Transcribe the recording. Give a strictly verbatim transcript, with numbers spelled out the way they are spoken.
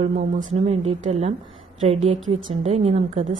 മോമോസിനും വേണ്ടിയിട്ടെല്ലാം റെഡിയാക്കി വെച്ചിട്ടുണ്ട്. ഇനി നമുക്കത്